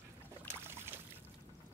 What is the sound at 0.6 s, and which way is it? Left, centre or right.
Boat, right.